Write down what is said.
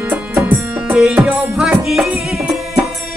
এই অভাগী।